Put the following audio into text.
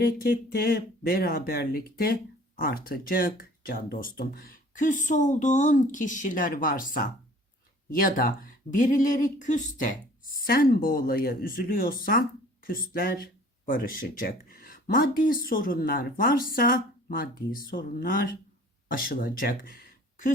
Berekette, beraberlikte artacak can dostum. Küs olduğun kişiler varsa ya da birileri küs de sen bu olaya üzülüyorsan küsler barışacak. Maddi sorunlar varsa maddi sorunlar aşılacak.